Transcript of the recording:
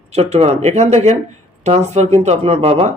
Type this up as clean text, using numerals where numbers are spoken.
চট্টগ্রাম। এখান দেখেন ট্রান্সফার কিন্তু আপনার বাবা।